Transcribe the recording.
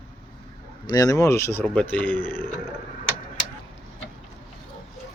Ну, я не можу щось робити і.